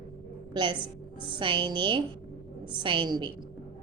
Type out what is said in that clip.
plus sine A sine B.